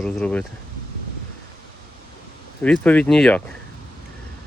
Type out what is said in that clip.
Зробити? Відповідь: ніяк.